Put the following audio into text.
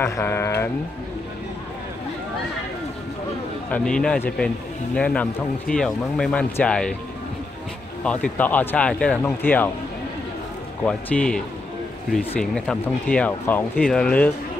อาหาร อันนี้น่าจะเป็นแนะนำท่องเที่ยวมั้งไม่มั่นใจ อ๋อติดต่ออ๋อใช่แนะนำท่องเที่ยว กัวจี้หลุยสิงแนะนำท่องเที่ยวของที่ระลึก